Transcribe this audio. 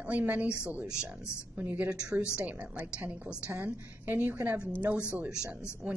Many solutions when you get a true statement like 10 equals 10, and you can have no solutions when